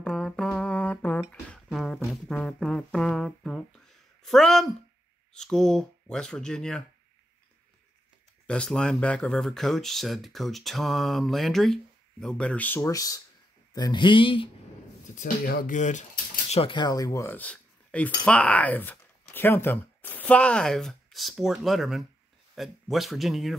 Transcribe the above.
From school, West Virginia. Best linebacker I've ever coached, said Coach Tom Landry. No better source than he to tell you how good Chuck Howley was. A five, count them, five sport letterman at West Virginia University.